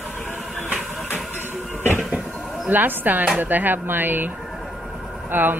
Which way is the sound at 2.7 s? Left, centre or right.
Right.